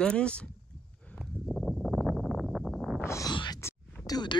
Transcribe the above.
That is? What? Dude,